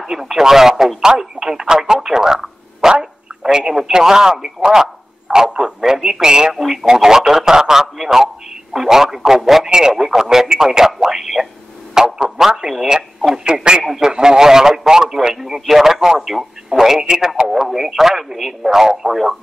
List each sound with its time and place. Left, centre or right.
0.0 s speech: centre
5.9 s speech: centre
6.2 s speech: centre
6.5 s speech: centre
9.7 s speech: centre
13.8 s speech: centre